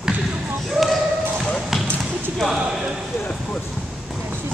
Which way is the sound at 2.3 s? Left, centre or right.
Centre.